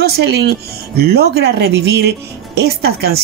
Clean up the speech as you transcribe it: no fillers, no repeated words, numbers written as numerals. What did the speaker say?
Jocelyn logra revivir estas canciones.